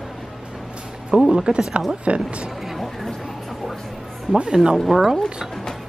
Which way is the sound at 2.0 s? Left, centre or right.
Right.